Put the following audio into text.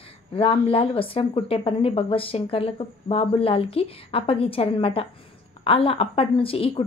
రామ్లాల్ వస్త్రం కుట్టే పనిని భగవత్ శంకర్లకు బాబులాల్కి అప్పగించారనమాట. అలా అప్పటి నుంచి ఈ